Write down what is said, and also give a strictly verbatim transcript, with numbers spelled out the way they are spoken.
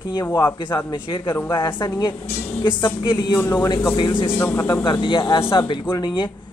है वो आपके साथ मैं शेयर करूंगा। ऐसा नहीं है कि सबके लिए उन लोगों ने कफ़ील सिस्टम ख़त्म कर दिया, ऐसा बिल्कुल नहीं है।